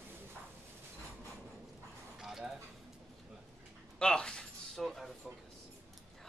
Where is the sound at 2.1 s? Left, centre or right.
Centre.